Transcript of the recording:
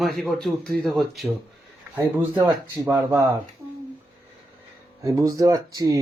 বদমাইশি করছো, উত্তেজিত করছো, আমি বুঝতে পারছি, বারবার আমি বুঝতে পারছি।